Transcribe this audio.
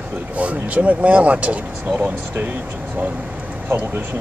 That are Jim McMahon went to It's not on stage, it's on television.